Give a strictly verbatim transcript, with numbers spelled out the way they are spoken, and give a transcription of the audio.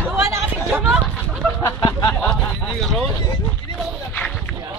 Duwa na ka picture mo?